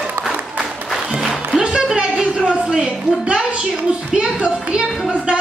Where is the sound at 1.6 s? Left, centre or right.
Right.